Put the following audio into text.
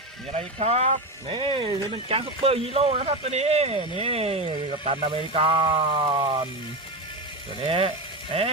มีอะไรอีกครับ นี่เป็นแก๊งซุปเปอร์ฮีโร่นะครับตัวนี้ นี่กัปตันอเมริกา ตัวนี้เอ๊